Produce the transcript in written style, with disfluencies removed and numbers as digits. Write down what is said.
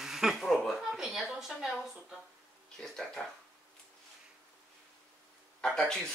Probă. Da, bine, atunci a mea 100. Ce este a ta? A ta 500.